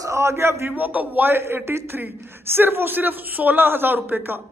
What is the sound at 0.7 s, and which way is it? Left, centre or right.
Speech, right.